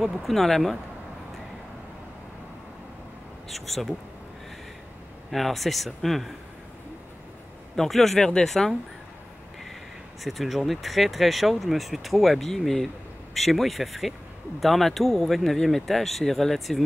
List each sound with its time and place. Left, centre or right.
0.0 s speech: centre
3.4 s speech: centre
5.3 s speech: centre
7.7 s speech: centre
8.2 s speech: centre
8.5 s speech: centre
10.2 s speech: centre